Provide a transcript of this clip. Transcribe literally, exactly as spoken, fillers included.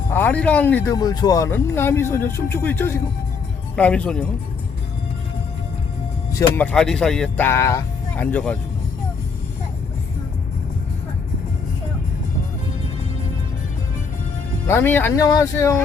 아리랑 리듬을 좋아하는 라미소녀 춤추고 있죠 지금. 라미소녀. 지 엄마 다리 사이에 딱 앉아가지고. 라미 안녕하세요.